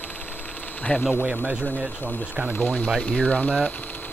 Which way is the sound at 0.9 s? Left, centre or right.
Left.